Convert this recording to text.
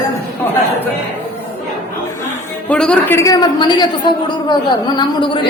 ಹುಡುಗರು ಕಿಟಕಿ ಮತ್ ಮನೆಗೆ ತುಸೋ ಹುಡುಗರು ಅದಾರ. ನಮ್ಮ ಹುಡುಗರು.